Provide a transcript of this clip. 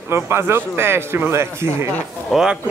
Vamos fazer o teste, moleque. Ó a